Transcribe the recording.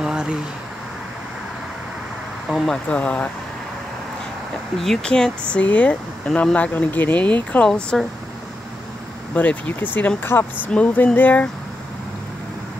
Body. Oh my God. You can't see it, and I'm not going to get any closer. But if you can see them cops moving there.